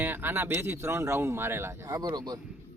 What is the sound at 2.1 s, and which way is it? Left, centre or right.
Speech, right.